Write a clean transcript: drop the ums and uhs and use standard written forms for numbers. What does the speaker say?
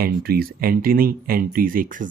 Entries, entry नहीं entries, एक से।